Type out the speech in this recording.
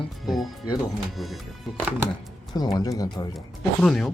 또 얘도 한번 보여드릴게요. 그 풀면 완전 그냥 다르죠. 그러네요.